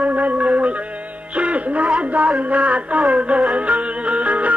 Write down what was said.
Në muj, qysh me dal në ato.